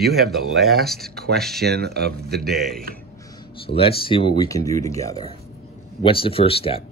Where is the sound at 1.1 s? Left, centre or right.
Right.